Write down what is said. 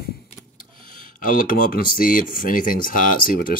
I'll look them up and see if anything's hot, see what they're